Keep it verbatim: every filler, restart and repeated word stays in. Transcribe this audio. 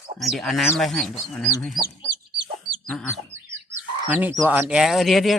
อ่ะเดี๋ยวเอาน้ำไว้ให้ลูกเอาน้ำไว้ให้ อ่ะอ่ะ มานี่ตัวอ่อนแอเออเดี๋ยวเดี๋ยว